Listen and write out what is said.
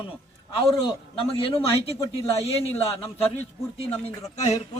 ಅವರು ನಮಗೇನು ಮಾಹಿತಿ ಕೊಟ್ಟಿಲ್ಲ, ಏನಿಲ್ಲ. ನಮ್ಮ ಸರ್ವಿಸ್ ಪೂರ್ತಿ ನಮ್ಮಿಂದ ರೊಕ್ಕ ಹೇರ್ಕೊಂಡು.